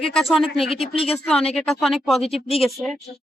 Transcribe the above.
কাছে অনেক নেগেটিভলি গেছে, অনেকের কাছে অনেক পজিটিভলি গেছে।